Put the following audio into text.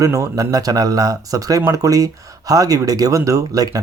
ನನ್ನ ಚಾನಲ್ನ ಸಬ್ಸ್ಕ್ರೈಬ್ ಮಾಡ್ಕೊಳ್ಳಿ, ಹಾಗೆ ವಿಡಿಯೋಗೆ ಒಂದು ಲೈಕ್ನ.